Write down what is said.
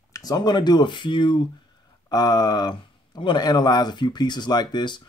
So I'm going to do a few, I'm going to analyze a few pieces like this.